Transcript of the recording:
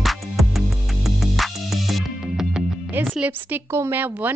इस लिपस्टिक को मैं 1